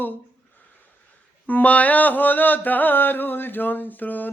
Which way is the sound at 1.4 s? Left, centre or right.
Left.